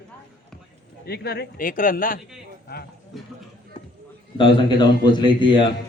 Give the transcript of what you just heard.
एक ना रे. एक रन ना. धावसंख्या जाऊन पोहोचली ती.